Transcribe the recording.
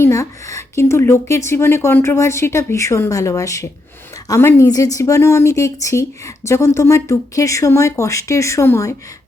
না, কিন্তু লোকের জীবনে কন্ট্রোভার্সিটা ভীষণ ভালোবাসে। আমার নিজের জীবনেও আমি দেখছি, যখন তোমার দুঃখের সময়, কষ্টের সময়।